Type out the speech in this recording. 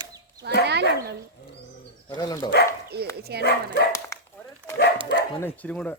വരാലുണ്ടെന്ന്. വരാലുണ്ടോ? ചേട്ടൻ പറയാം. മോനെ ഇച്ചിരി കൂടെ.